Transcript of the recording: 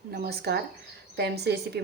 नमस्कार, पॅम्स रेसिपी.